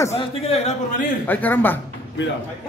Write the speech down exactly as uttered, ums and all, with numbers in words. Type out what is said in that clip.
Gracias, Tigre, gracias por venir. Ay, caramba. Mira.